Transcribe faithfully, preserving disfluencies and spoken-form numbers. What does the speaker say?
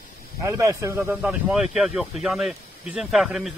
Əli bəy Hüseynzadədən danışmağa ehtiyac yoxdur. Yəni bizim fəxrimizdir.